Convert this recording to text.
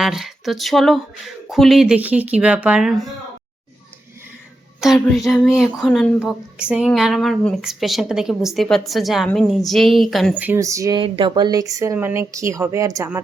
তো চলো খুলি, দেখি কি ব্যাপার। তারপর এটা আমি এখন আনবক্সিং, আর আমার এক্সপ্রেশনটা দেখে বুঝতেই পারছো যে আমি নিজেই কনফিউজ যে XXL মানে কি হবে। আর জামা।